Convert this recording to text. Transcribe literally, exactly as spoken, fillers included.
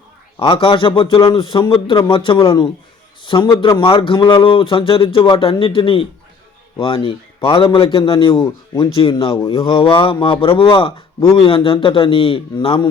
ఆకాశపక్షులను, సముద్ర మత్స్యములను, సముద్ర మార్గములలో సంచరించు వాటన్నిటినీ వాని పాదముల కింద నీవు ఉంచి ఉన్నావు. యెహోవా మా ప్రభువా, భూమి అంతటా నీ నామము.